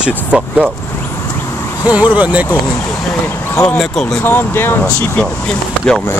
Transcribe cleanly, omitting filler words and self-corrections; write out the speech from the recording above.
Shit's fucked up. What about Neko Lincoln? Hey, How about Neko Lincoln? Calm down, Cheapy the pimp. Yo, man.